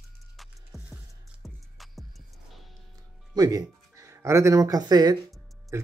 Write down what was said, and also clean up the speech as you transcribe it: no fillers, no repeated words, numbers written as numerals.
Muy bien. Ahora tenemos que hacer el